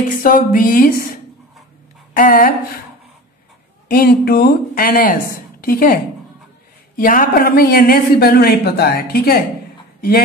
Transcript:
120 F into NS, ठीक है। यहां पर हमें NS की वैल्यू नहीं पता है, ठीक है।